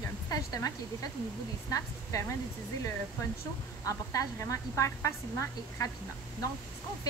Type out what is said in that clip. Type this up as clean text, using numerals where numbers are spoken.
Il y a un petit ajustement qui a été fait au niveau des snaps qui permet d'utiliser le poncho en portage vraiment hyper facilement et rapidement. Donc, ce qu'on fait,